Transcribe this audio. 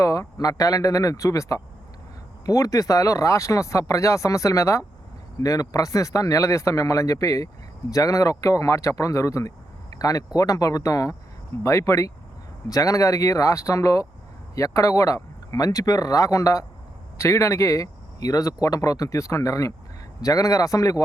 నా టాలెంట్ ఏందో నేను చూపిస్తా. పూర్తి స్థాయిలో రాష్ట్రంలో ప్రజా సమస్యల మీద నేను ప్రశ్నిస్తాను, నిలదీస్తాను మిమ్మల్ని అని చెప్పి జగన్ గారు ఒకే ఒక మాట చెప్పడం జరుగుతుంది. కానీ కూటమి ప్రభుత్వం భయపడి జగన్ గారికి రాష్ట్రంలో ఎక్కడ కూడా మంచి పేరు రాకుండా చేయడానికి ఈరోజు కూటమి ప్రభుత్వం తీసుకున్న నిర్ణయం. జగన్ గారు అసెంబ్లీకి.